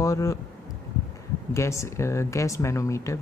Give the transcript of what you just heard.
Gas manometer.